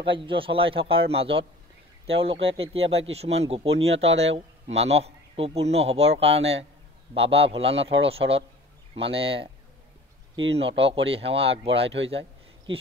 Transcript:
কাৰ্য চলাই থকাৰ মাজত তেওঁলোকে কেতিয়াবা কিছুমান গোপনীয়তাৰেও মানসটো পূৰ্ণ হ'বৰ কাৰণে বাবা ভোলানাথৰ ওচৰত মানে শিৰ নত কৰি সেৱা আগবঢ়াই থৈ যায়।